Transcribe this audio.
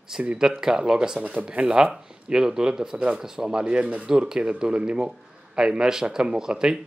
Sidii dadka looga samato bixin lahaa, iyadoo dowladda federaalka Soomaaliyeedna doorkeeda dowladnimo ay meesha ka muuqatay.